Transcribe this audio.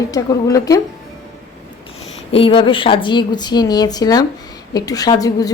ঠাকুরগুলোকে এইভাবে সাজিয়ে গুছিয়ে নিয়েছিলাম, একটু সাজুগুজু।